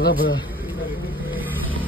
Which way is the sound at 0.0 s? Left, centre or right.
Left.